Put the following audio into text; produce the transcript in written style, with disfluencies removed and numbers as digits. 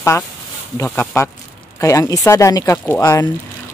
Pack, duha ka pack. Kay ang isa dani ka kuan.